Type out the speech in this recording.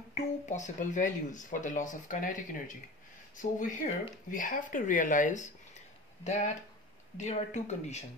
Two possible values for the loss of kinetic energy. So over here we have to realize that there are two conditions.